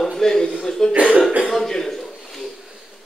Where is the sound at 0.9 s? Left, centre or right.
Right.